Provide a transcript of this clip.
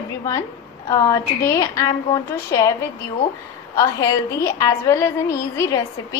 Everyone, today I am going to share with you a healthy as well as an easy recipe.